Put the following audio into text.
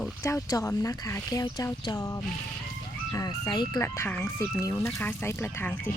เจ้าจอมนะคะ แก้วเจ้าจอม ไซส์กระถาง 10 นิ้วนะคะ ไซส์กระถาง 10